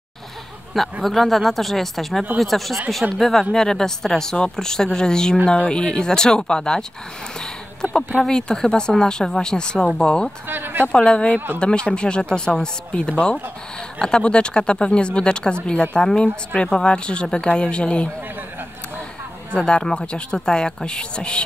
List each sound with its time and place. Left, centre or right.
1.0 s a woman's voice: centre
7.3 s a sound: centre
8.3 s a woman's voice: centre
10.5 s speech: right
10.9 s a woman's voice: centre
19.5 s speech: centre